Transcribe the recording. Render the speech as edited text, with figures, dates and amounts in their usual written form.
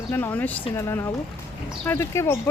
Non veg ತಿನ್ನಲ್ಲ ನಾವು. ಅದಕ್ಕೆ ಒಬ್ಬಟ್ಟು.